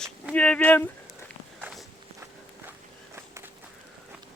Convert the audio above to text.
Nie wiem.